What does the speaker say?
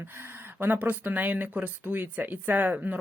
Вона просто нею не користується, і це нормально.